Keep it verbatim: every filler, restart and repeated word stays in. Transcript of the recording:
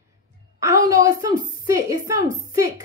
I don't know, it's some sick, it's some sick.